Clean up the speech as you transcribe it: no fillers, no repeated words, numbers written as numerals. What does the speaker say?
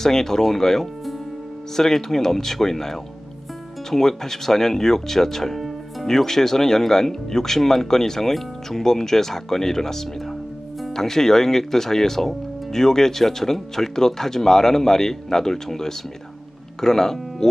책상이 더러운가요? 쓰레기통이 넘치고 있나요? 1984년 뉴욕 지하철. 뉴욕시에서는 연간 60만 건 이상의 중범죄 사건이 일어났습니다. 당시 여행객들 사이에서 뉴욕의 지하철은 절대로 타지 마라는 말이 나돌 정도였습니다. 그러나